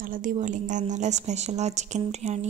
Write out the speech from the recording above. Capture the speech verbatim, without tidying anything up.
தலை தீபாவளிங்கிறதுனால ஸ்பெஷலாக சிக்கன் பிரியாணி.